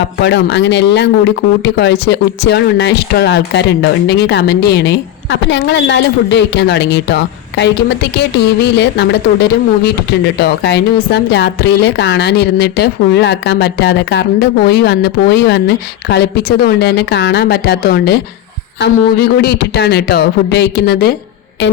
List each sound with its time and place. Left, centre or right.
0.2 s speech: left
19.4 s speech: left